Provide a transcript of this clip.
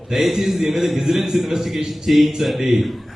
దయచేసి దీని మీద విజిలెన్స్ ఇన్వెస్టిగేషన్ చేయించండి.